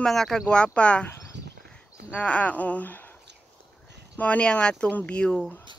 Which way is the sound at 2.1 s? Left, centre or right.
Left.